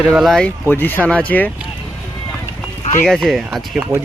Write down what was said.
বেলায় পজিশান আছে, ঠিক আছে, আজকে।